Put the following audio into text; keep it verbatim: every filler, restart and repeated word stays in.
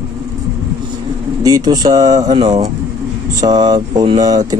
Dito sa ano, sa phone na.